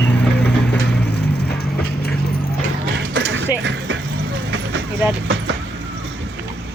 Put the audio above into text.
ಅಷ್ಟೇ ಇರೋದು.